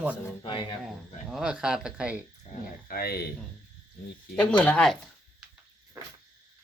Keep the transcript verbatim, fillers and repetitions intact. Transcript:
หมด สมุนไพรครับสมุนไพร อ๋อข่าตะไคร้เนี่ย ไข่ มีขิง จักมือละไอ้าย